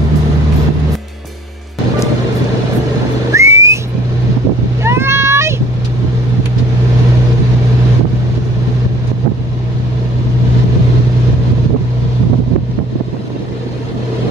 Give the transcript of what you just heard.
You all right?